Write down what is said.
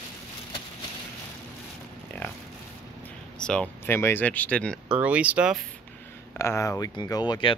Yeah. So if anybody's interested in early stuff, we can go look at